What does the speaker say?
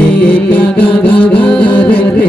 का।